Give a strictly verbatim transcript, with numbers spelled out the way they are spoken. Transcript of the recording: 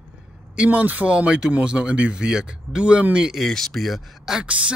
Iemand vra my toe mos nou in die week, Dominee S P, ek